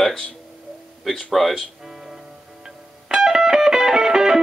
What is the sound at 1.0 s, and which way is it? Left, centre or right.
Speech, centre.